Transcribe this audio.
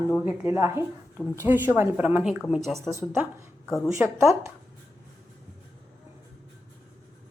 तांदूळ घेतलेला आहे. तुमच्या हिशोबाने प्रमाण हे कमी जास्तसुद्धा करू शकतात.